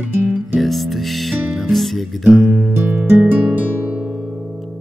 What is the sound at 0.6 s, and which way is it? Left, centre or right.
Music, centre.